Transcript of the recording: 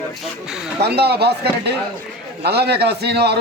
Kandala Bhaskar Reddy, నల్లమేకల శ్రీనివారు.